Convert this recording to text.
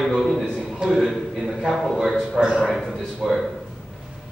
Million is included in the capital works program for this work.